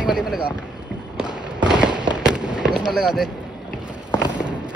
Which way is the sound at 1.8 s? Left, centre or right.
Centre.